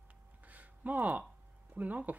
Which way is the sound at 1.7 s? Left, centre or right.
Right.